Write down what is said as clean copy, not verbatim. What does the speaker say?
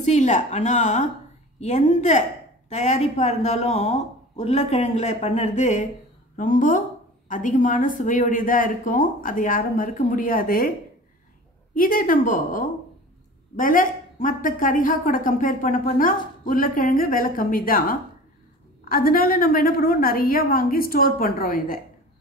இல்லை. ஆனால் எந்த தயாரிப்பாக இருந்தாலும் உருளைக்கிழங்குல பண்ணுறது ரொம்ப அதிகமான சுவையுடையதாக இருக்கும். அதை யாரும் மறுக்க முடியாது. இதை நம்ம விலை மற்ற கறிகா கூட கம்பேர் பண்ண போனால் உருளைக்கிழங்கு விலை கம்மி தான். அதனால நம்ம என்ன பண்ணுவோம், நிறைய வாங்கி ஸ்டோர் பண்ணுறோம் இதை.